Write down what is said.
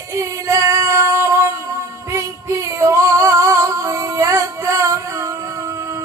إلى ربك راضية.